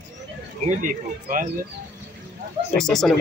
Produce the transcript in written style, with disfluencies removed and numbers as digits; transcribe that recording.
Mwili iko pale. Kwa sasa ni.